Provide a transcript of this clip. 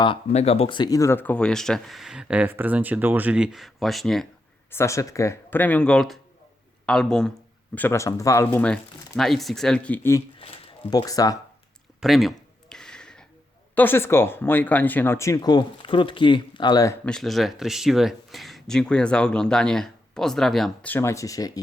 Megaboxy i dodatkowo jeszcze w prezencie dołożyli właśnie saszetkę Premium Gold, album, przepraszam, dwa albumy na XXL i boxa Premium. To wszystko, moi kochani, dzisiaj na odcinku. Krótki, ale myślę, że treściwy. Dziękuję za oglądanie. Pozdrawiam, trzymajcie się i